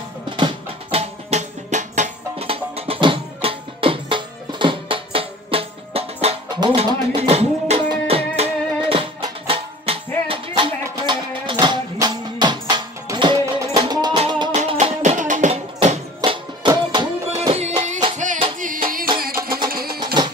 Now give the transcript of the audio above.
ओ मारी घूमे।